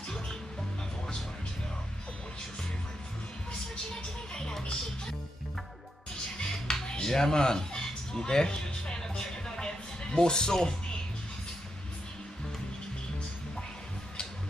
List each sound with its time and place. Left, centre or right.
3.9 s music: left
6.3 s music: left
7.1 s speech: centre
9.1 s music: left